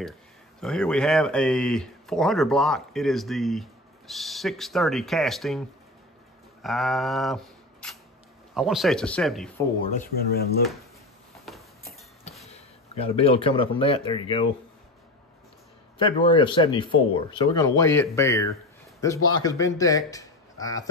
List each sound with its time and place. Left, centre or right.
0.6 s speech: centre
6.6 s speech: centre
9.9 s speech: left
11.5 s a sound: centre
12.4 s speech: centre
16.0 s speech: centre